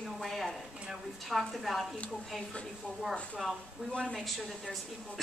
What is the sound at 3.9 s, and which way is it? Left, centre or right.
Speech, centre.